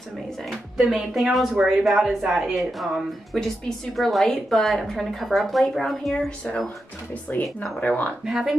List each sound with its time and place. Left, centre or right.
0.7 s a woman's voice: centre
6.1 s speech: centre
7.3 s speech: left
8.3 s a woman's voice: centre